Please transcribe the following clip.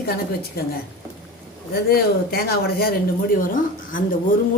கணக்கு வச்சுக்கோங்க. அதாவது தேங்காய் உடச்சா 2 மூடி வரும். அந்த ஒரு மூடி.